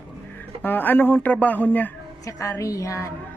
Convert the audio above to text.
Ah, ano hong trabaho niya? Sa karihan.